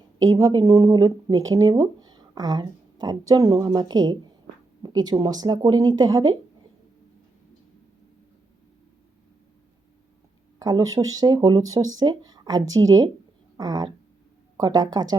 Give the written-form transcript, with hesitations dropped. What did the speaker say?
এইভাবে নুন হলুদ মেখে নেব। আর তার জন্য আমাকে কিছু মশলা করে নিতে হবে। কালো সর্ষে, হলুদ সর্ষে আর জিরে আর কটা কাঁচা।